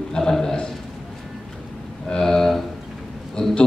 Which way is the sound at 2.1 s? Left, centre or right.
Centre.